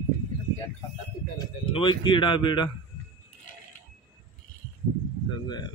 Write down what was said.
क्या खाता पीता लगता है? वही कीड़ा बीड़ा सब गया।